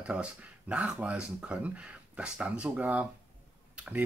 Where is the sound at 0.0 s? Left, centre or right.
Centre.